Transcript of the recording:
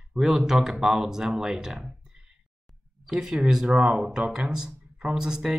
We'll talk about them later. If you withdraw tokens from the stake.